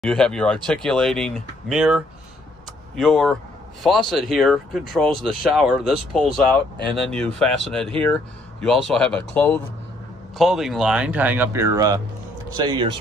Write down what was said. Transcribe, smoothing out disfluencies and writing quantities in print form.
You have your articulating mirror. Your faucet here controls the shower. This pulls out and then you fasten it here. You also have a clothing line to hang up your, say your